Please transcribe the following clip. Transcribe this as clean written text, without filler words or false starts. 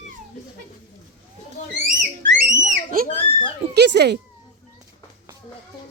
কিসে?